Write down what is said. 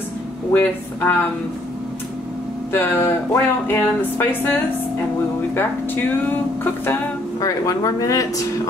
With the oil and the spices, and we will be back to cook them. All right, one more minute.